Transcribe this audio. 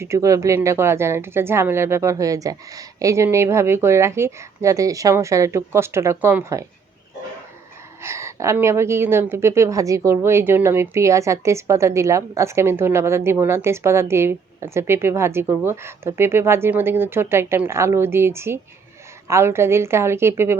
একটু করে ব্লেন্ডার করা যায় না, এটা একটা ঝামেলার ব্যাপার হয়ে যায়। এই জন্য এইভাবেই করে রাখি যাতে সমস্যার একটু কষ্টটা কম হয়। আমি আবার কি কিন্তু পেঁপে ভাজি করব, এই জন্য আমি পেঁয়াজ আর তেজপাতা দিলাম। আজকে আমি ধনিয়া পাতা দিব না, তেজপাতা দিয়ে আচ্ছা পেঁপে ভাজি করব। তো পেঁপে ভাজির মধ্যে কিন্তু ছোট্ট একটা আলু দিয়েছি। আলুটা দিলে তাহলে কি পেঁপে।